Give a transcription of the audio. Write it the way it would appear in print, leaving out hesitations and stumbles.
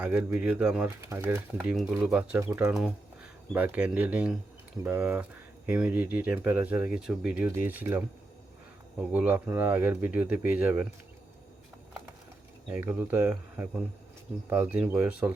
আগের ভিডিওতে আমার আগের ডিমগুলো বাচ্চা ফোটানো বা ক্যান্ডেলিং বা হিউমিডিটি টেম্পারেচারের কিছু ভিডিও দিয়েছিলাম, ওগুলো আপনারা আগের ভিডিওতে পেয়ে যাবেন। এগুলো তো এখন 5 দিন বয়স চলছে।